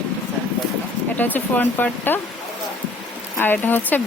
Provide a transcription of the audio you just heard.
এটা হচ্ছে ফ্রন্ট পার্টটা আর এটা হচ্ছে।